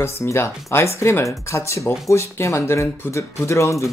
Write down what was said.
그렇습니다. 아이스크림을 같이 먹고 싶게 만드는 부드러운.